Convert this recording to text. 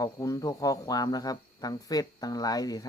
ขอบคุณทุกข้อความนะครับ ตังเฟซ ตังไลน์ตี้